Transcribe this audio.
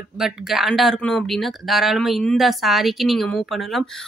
But கிராண்டாக இருக்கணும் அப்படின்னா தாராளமாக இந்த சாரீக்கு நீங்கள் மூவ் பண்ணலாம்.